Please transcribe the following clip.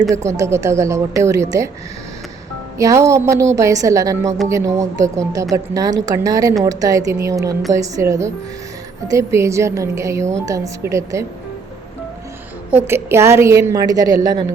ಹೇಳಬೇಕು ಅಂತ ಗೊತ್ತಾಗಲ್ಲ, ಹೊಟ್ಟೆ ಉರಿಯುತ್ತೆ. ಯಾವ ಅಮ್ಮನೂ ಬಯಸಲ್ಲ ನನ್ನ ಮಗುಗೆ ನೋವಾಗಬೇಕು ಅಂತ. ಬಟ್ ನಾನು ಕಣ್ಣಾರೆ ನೋಡ್ತಾ ಇದ್ದೀನಿ ಅವನು ಅನುಭವಿಸ್ತಿರೋದು. ಅದೇ ಬೇಜಾರು ನನಗೆ, ಅಯ್ಯೋ ಅಂತ ಅನಿಸ್ಬಿಡುತ್ತೆ. ಓಕೆ, ಯಾರು ಏನು ಮಾಡಿದ್ದಾರೆ ಎಲ್ಲ ನನಗೆ.